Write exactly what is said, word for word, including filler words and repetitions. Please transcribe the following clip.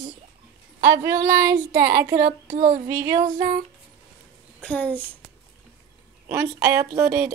I realized that I could upload videos now, 'cause once I uploaded.